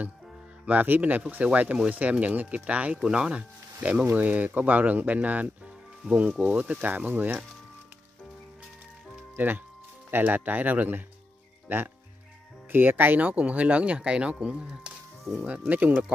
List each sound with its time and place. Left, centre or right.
0.7 s speech: right
10.1 s speech: right
12.7 s speech: right